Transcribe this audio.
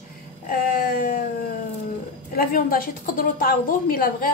La viande hachée تقدروا تعوضوه، mais la vraie.